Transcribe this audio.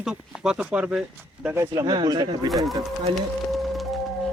তো গত পর্বে দেখাইছিলাম পরিত্যক্ত ভিটা। তাহলে।